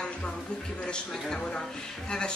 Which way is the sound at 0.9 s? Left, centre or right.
Centre.